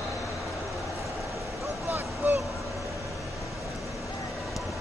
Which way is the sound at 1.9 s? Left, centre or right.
Right.